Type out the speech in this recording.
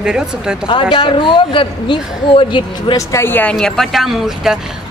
Берется, то это А хорошо. дорога не входит в расстояние, потому что